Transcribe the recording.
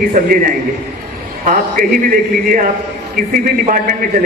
समझे जाएंगे। आप कहीं भी देख लीजिए, आप किसी भी डिपार्टमेंट में चले।